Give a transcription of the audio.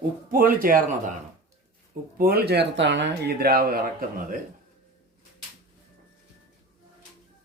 ഉപ്പുകൾ ചേർന്നതാണ്. ഉപ്പുകൾ ചേർത്താണ് ഈ ദ്രാവകം ഇറക്കുന്നത്.